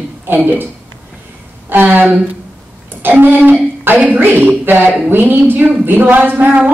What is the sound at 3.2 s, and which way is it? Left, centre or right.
A woman's voice, right.